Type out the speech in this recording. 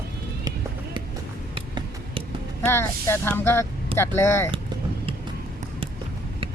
ถ้าจะทำก็จัดเลย